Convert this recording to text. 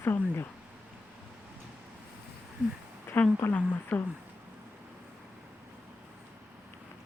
ซ่อมอยู่ ช่างกำลังมาซ่อม